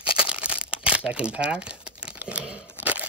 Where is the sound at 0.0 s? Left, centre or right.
Left.